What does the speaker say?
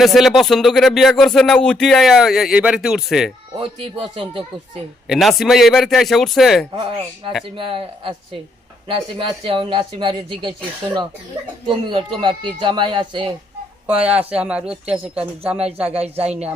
ছেলে পছন্দ করে বিয়ে করছে না উঠি এই বাড়িতে উঠছে? অতি পছন্দ করছে। নাসিমা এই বাড়িতে এসে উঠছে? হ্যাঁ, নাসিমা আসছে, নাসিমা আসছে। আমি নাসিমারে জিজ্ঞেসি, শোনো তুমি তোমার কি জামাই আছে? কয় আছে আমার অত্যাচার, আমি জামাই জায়গায় যাই না।